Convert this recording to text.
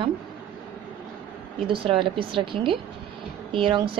हम ये दूसरा वाला पीस रखेंगे। ये रॉन्ग।